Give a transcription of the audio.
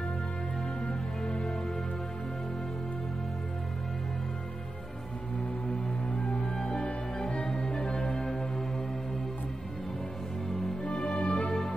(no speech)